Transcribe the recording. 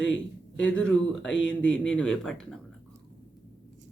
ఎదురు అయ్యింది నినివే పట్టణమునకు.